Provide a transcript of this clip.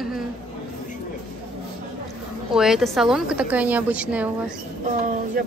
Ой, это солонка такая необычная у вас. Я